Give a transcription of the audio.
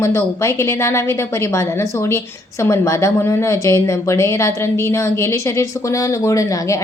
मंद उपाय केले नानाविध परी बाधा न सोडी. समन बाधा म्हणून चैन पडे रात्रंदिन गेले शरीर सुकून गोड लागे.